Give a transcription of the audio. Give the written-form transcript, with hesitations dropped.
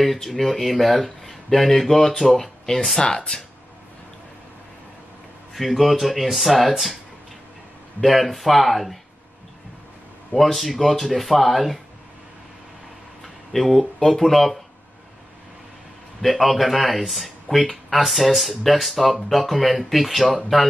You to new email, then you go to insert. If you go to insert, then file. Once you go to the file, it will open up the organize, quick access, desktop, document, picture, download.